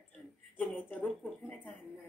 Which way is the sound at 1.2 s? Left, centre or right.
Left.